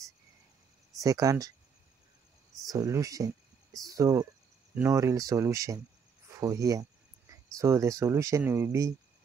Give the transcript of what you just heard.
Second solution, so no real solution for here. So the solution will be.